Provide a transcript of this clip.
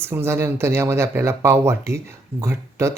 करून झाल्यानंतर यामध्ये आपल्याला पाव वाटी घट्ट.